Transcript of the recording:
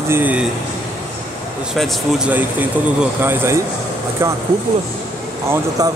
Os fast foods aí que tem em todos os locais aí. Aqui é uma cúpula onde eu tava.